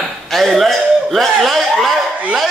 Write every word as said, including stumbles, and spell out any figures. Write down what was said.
Hey, lay, lay, lay, lay, lay.